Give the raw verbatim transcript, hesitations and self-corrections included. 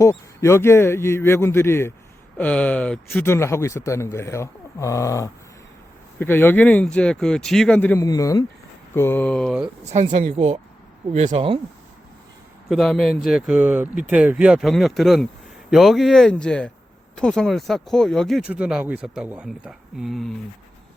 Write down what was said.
여기에 이 왜군들이 어, 주둔을 하고 있었다는 거예요. 아, 그러니까 여기는 이제 그 지휘관들이 묵는 그 산성이고 외성. 그 다음에 이제 그 밑에 휘하 병력들은 여기에 이제 토성을 쌓고 여기에 주둔하고 있었다고 합니다. 음.